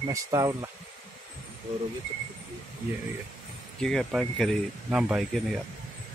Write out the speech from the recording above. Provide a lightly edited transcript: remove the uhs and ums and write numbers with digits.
Mes setahun lah. Loro ki cepet. Iya. Iki kayak paling gari nambah iki ya.